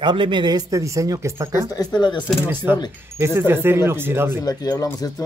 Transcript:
Hábleme de este diseño que está acá. Esta es la de acero inoxidable. Esta es de acero inoxidable. Esta es la que ya hablamos. Esta